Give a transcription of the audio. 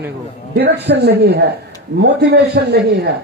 Direction नहीं है, motivation नहीं है।